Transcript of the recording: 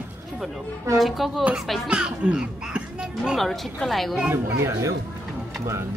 के भन्नु, ठिक्कको स्पाइसी, नुनहरू ठिक्क लागेको। तिमीले भनिहाल्यौ, म।